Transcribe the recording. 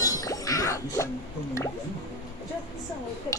人生都能圆满。